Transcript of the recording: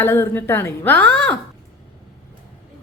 തല തെറിഞ്ഞിട്ടാണ്. വാ.